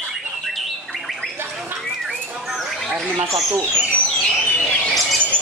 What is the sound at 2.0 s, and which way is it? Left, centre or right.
Bird, centre.